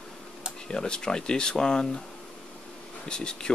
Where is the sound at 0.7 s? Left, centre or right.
Centre.